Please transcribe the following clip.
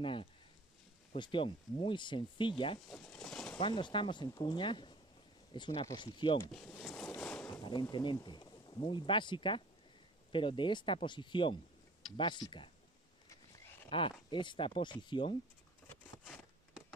Una cuestión muy sencilla. Cuando estamos en cuña es una posición aparentemente muy básica, pero de esta posición básica a esta posición.